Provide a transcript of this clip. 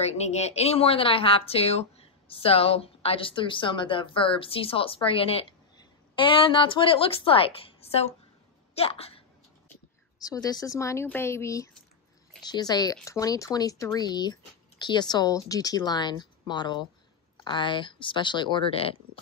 Straightening it any more than I have to. So I just threw some of the Verb sea salt spray in it, and that's what it looks like. So yeah. So this is my new baby. She is a 2023 Kia Soul GT line model. I specially ordered it.